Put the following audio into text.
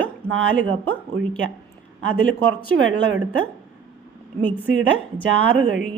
4 cup ഒഴിക്കാം. അതിൽ കുറച്ച് വെള്ളമെടുത്ത് മിക്സിയുടെ ജാറ് കഴുകി.